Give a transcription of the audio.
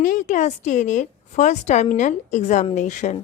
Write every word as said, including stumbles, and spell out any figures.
এই ক্লাস টেনের first terminal examination.